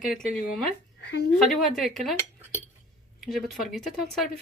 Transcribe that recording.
كانت لليوم خليوها تاكل، جابت فرقيتها وتسربي.